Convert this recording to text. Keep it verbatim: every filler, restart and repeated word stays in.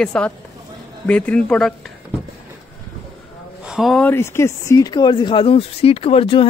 के साथ बेहतरीन प्रोडक्ट। और इसके सीट कवर दिखा दूँ, सीट कवर जो है।